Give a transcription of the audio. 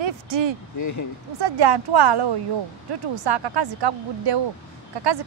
Lift. Musajja ntwala oyo, tutuusa akakazi kagguddewo, kakazi.